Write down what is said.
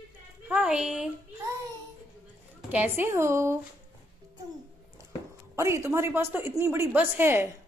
हाय, कैसे हो? अरे तुम्हारे पास तो इतनी बड़ी बस है।